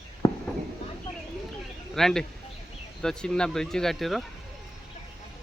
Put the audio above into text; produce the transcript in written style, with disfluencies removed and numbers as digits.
రండి, ఇదో చిన్న బ్రిడ్జ్ కట్టిరు.